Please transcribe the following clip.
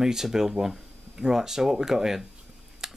Me to build one. Right, so what we got here?